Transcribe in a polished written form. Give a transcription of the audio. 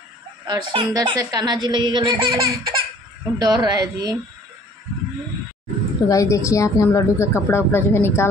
और सुंदर से कान्हा जी लगेगा लड्डू, डर रहा है जी। तो गाइस देखिए यहाँ पे हम लड्डू का कपड़ा उपड़ा जो है निकाल।